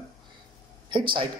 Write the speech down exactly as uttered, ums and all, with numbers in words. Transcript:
Hit site.